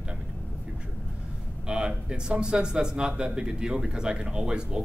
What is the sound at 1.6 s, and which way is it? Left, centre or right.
Speech, centre.